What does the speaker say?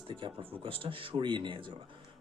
থেকে আপনার ফোকাসটা সরিয়ে নিয়ে যাওয়া।